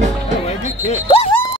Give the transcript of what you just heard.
Anyway, good kick.